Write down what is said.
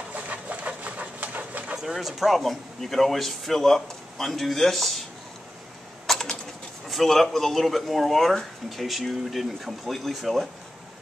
If there is a problem, you could always fill up, undo this, fill it up with a little bit more water in case you didn't completely fill it.